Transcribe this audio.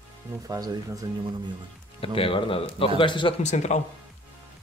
Não faz a diferença nenhuma no Milan. Até agora nada. O gajo tem jogado como central.